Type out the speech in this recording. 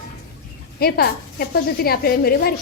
हे पहा, या पद्धतीने आपल्याला मिरे बारीक.